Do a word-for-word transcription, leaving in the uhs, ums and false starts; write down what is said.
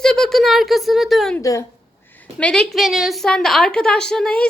De bakın arkasını döndü. Melek Venüs, sen de arkadaşlarına el.